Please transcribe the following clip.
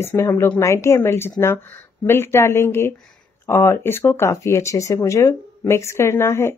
इसमें हम लोग 90 ml जितना मिल्क डालेंगे और इसको काफ़ी अच्छे से मुझे मिक्स करना है।